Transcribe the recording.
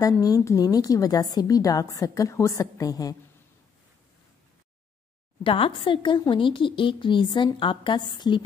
नींद लेने की वजह से भी डार्क सर्कल हो सकते हैं। डार्क सर्कल होने की एक रीज़न आपका स्लीपिंग।